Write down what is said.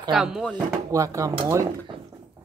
Guacamole. Guacamole.